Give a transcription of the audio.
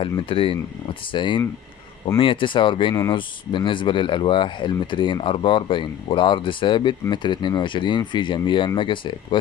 290 و149.5 بالنسبة للألواح 244، والعرض ثابت 1.22 متر في جميع المقاسات.